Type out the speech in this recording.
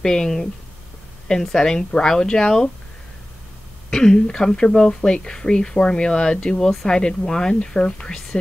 And setting brow gel. Comfortable flake-free formula, dual-sided wand for